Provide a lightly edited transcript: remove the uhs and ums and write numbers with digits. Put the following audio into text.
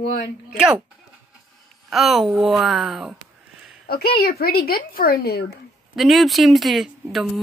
1, go. Go. Oh, wow. Okay, you're pretty good for a noob. The noob seems to.